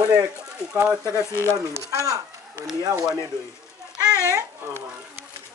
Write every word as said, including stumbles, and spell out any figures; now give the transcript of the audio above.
U ka tɛgɛ filila ninnu. Nin y'a wane dɔ ye. Ɛɛ.